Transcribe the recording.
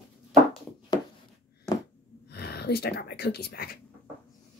At least I got my cookies back.